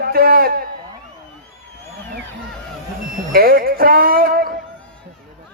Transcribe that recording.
एक चाक.